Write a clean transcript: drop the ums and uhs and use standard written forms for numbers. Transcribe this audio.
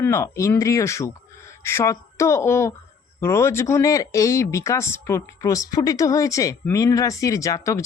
ইন্দ্রিয় সুখ। সত্য ও রজগুণের এই বিকাশ প্রস্ফুটিত হয়েছে মীন রাশির জাতক।